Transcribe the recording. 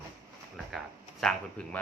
แล้วก็ช่างเพิ่นเพิ่งมา